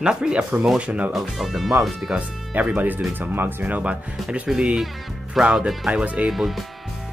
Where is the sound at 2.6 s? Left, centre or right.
Right.